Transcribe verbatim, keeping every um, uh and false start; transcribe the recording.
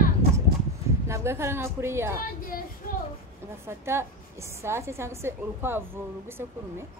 Ntabwo ari nka kuriya bafata isake cyangwa se urukwavu rw'isekurume.